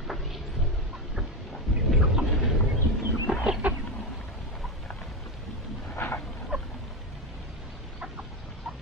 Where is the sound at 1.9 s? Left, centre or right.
Centre.